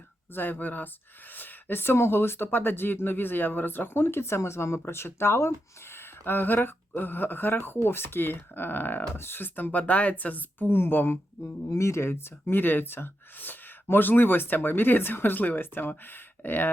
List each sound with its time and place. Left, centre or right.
0.3 s speech: left
11.7 s speech: left